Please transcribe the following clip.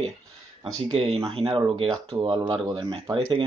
Así que imaginaros lo que gasto a lo largo del mes. Parece que